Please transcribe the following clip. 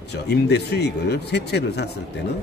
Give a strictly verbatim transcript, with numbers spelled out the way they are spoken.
임대 수익을 세 채를 샀을 때는.